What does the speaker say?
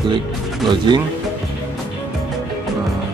Klik login. Nah,